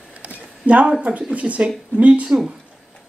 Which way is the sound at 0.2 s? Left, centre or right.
Right.